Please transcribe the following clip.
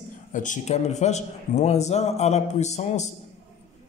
هادشي كامل فاش؟ Moins 1 à la puissance.